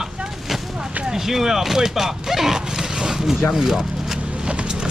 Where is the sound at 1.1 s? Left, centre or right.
Centre.